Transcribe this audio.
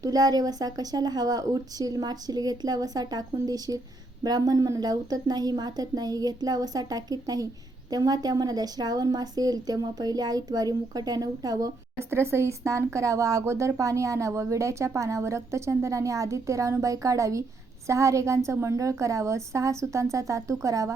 तुला रे वसा कशाला हवा? उठशील मातशील, घेतला वसा टाकून देशील. ब्राह्मण म्हणाला, उतत नाही मातत नाही, घेतला वसा टाकीत नाही. तेव्हा त्या म्हणाल्या, श्रावण मास येईल तेव्हा पहिल्या आदितवारी मुकाट्यानं उठावं. वस्त्रसहित स्नान करावं. अगोदर पाणी आणावं. विड्याच्या पानावर रक्तचंदनाने आदित्य रानुबाई काढावी. सहा रेघांचं मंडळ करावं. सहा सुतांचा तातू करावा.